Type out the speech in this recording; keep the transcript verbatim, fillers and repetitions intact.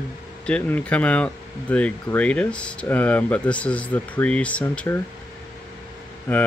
Didn't come out the greatest, um, but this is the pre-center. Uh,